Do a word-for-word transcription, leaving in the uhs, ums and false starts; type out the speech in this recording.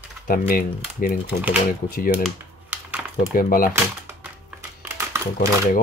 También vienen junto con el cuchillo en el propio embalaje. Son correas de goma.